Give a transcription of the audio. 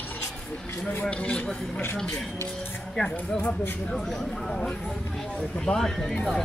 You know where everyone was working in the West Ham game? Yeah. They'll have the They come back and.